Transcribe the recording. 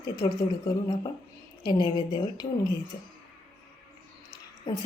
ते थोडं थोडं करून आपण हे नैवेद्यावर ठेवून घ्यायचं.